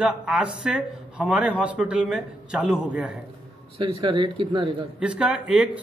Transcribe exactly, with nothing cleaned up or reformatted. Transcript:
आज से हमारे हॉस्पिटल में चालू हो गया है। सर, इसका रेट कितना रहेगा? इसका एक।